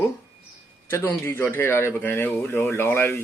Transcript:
ကြက်သွန်ဖြူကြော်ထည့်ထားတဲ့ပန်းကန်လေးကိုလောင်းလိုက်လို့။